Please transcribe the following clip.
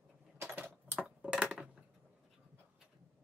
(no speech)